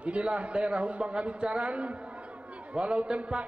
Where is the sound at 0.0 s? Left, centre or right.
Right.